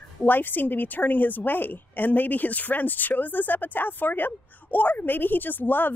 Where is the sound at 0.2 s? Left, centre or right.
Left.